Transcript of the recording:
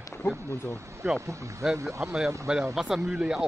Pumpen und so. Genau, Pumpen. Ne, hat man ja bei der Wassermühle ja auch.